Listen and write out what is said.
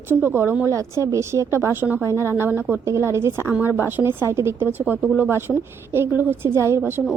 প্রচণ্ড গরমও লাগছে, বেশি একটা বাসনও হয় না রান্নাবান্না করতে গেলে। আর এই যে আমার বাসনের সাইডে দেখতে পাচ্ছ কতগুলো বাসন, এগুলো হচ্ছে জায়ের বাসন।